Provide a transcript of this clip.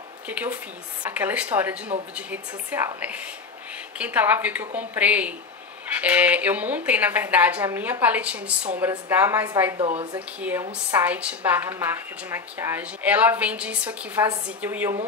O que que eu fiz? Aquela história de novo de rede social, né? Quem tá lá viu que eu comprei. Eu montei, na verdade, a minha paletinha de sombras da Mais Vaidosa, que é um site barra marca de maquiagem. Ela vende isso aqui vazio e eu